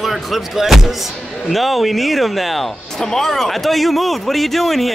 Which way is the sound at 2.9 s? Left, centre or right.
Centre.